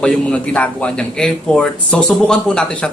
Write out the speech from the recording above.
Ba yung mga ginagawa niyang effort. So subukan po natin siya.